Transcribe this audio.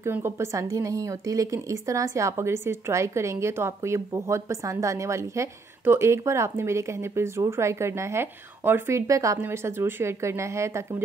कि उनको पसंद ही नहीं होती, लेकिन इस तरह से आप अगर इसे ट्राई करेंगे तो आपको ये बहुत पसंद आने वाली है। तो एक बार आपने मेरे कहने पर ज़रूर ट्राई करना है और फीडबैक आपने मेरे साथ ज़रूर शेयर करना है ताकि मुझे।